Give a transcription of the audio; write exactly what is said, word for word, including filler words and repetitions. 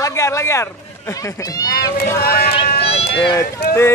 Legar, legar.